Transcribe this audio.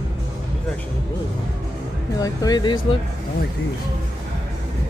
These actually look really good. You like the way these look? I like these.